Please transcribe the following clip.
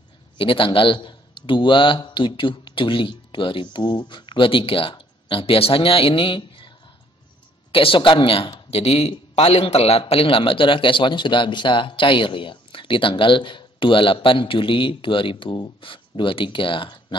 Ini tanggal 27 Juli 2023. Nah, biasanya ini keesokannya. Jadi paling telat, paling lama itu adalah keesokannya sudah bisa cair ya, di tanggal 28 Juli 2023. Nah,